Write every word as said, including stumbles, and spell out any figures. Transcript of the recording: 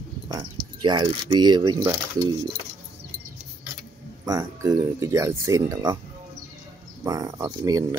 បាទ ចៅទ្វារវិញ បាទ គឺបាទ គឺក្រយៅស៊ីនទាំងអស់ បាទ អត់មាន។